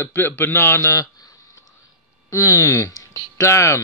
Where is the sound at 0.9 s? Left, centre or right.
Left.